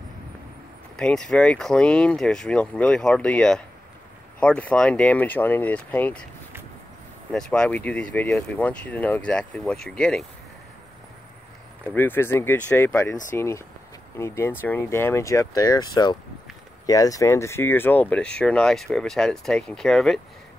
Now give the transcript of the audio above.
The paint's very clean. There's really hardly hard to find damage on any of this paint. And that's why we do these videos. We want you to know exactly what you're getting. The roof is in good shape. I didn't see any dents or any damage up there. So yeah, this van's a few years old, but it's sure nice. Whoever's had it's taken care of it.